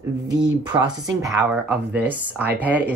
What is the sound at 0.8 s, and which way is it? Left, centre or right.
Speech, centre.